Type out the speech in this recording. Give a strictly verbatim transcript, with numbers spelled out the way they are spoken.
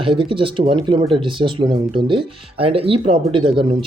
హైవేకి just one kilometre డిస్టెన్స్లోనే ఉంటుంది. And ఈ ప్రాపర్టీ దగ్గర నుంచి.